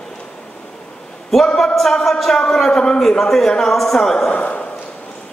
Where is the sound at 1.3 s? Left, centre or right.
Centre.